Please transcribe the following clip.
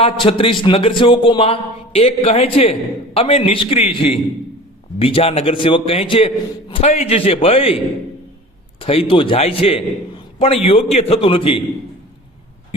આ 36 નગરસેવકોમાં એક કહે છે, અમે નિષ્ક્રિય છીએ. બીજા નગરસેવક કહે છે, થઈ જશે ભાઈ. થઈ તો જાય છે, પણ યોગ્ય થતું નથી.